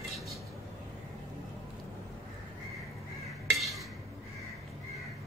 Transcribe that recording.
(no speech)